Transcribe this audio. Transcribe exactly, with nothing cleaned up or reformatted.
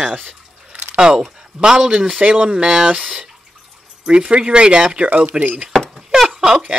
Mass. Oh, bottled in Salem, Mass. Refrigerate after opening. Okay.